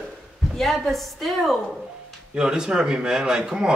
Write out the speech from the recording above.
Yeah, but still. Yo, this hurt me, man. Like, come on.